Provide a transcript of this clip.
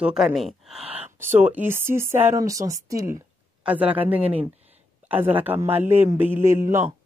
Tokani. So ici, Saturn, son style azalaka ndenge nini? Azalaka malembe, il est lent.